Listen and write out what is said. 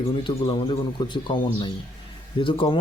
গুণিতকগুলোর মধ্যে কোনো কিছু কমন নাই। যেহেতু কমন।